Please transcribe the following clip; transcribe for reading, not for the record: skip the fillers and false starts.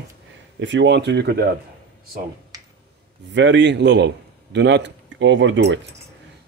If you want to, you could add some. Very little. Do not overdo it.